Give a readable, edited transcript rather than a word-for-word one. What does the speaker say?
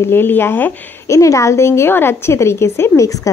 ले लिया है, इन्हें डाल देंगे और अच्छे तरीके से मिक्स कर।